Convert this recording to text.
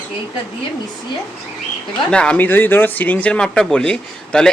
এইটা দিয়ে মিশিয়ে এবার। না, আমি যদি ধরো সিরিঞ্জের মাপটা বলি, তাহলে।